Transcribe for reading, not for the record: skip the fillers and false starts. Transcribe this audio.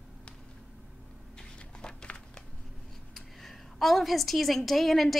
All of his teasing day in and day